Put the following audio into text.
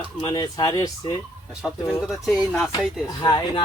মানে স্যার এসছে। সবচেয়ে মেন কথা হচ্ছে এই নার্সারিতে। হ্যাঁ, এই।